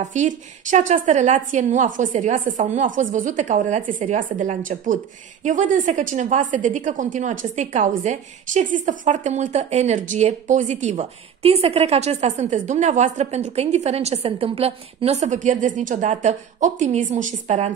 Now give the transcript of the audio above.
Trandafiri și această relație nu a fost serioasă sau nu a fost văzută ca o relație serioasă de la început. Eu văd însă că cineva se dedică continuu acestei cauze și există foarte multă energie pozitivă. Tind să cred că acesta sunteți dumneavoastră, pentru că indiferent ce se întâmplă, nu o să vă pierdeți niciodată optimismul și speranța.